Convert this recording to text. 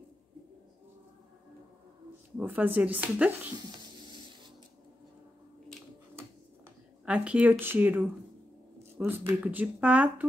Vou fazer isso daqui. Aqui eu tiro os bicos de pato.